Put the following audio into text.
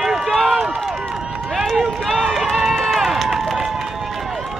You go! There you go, yeah!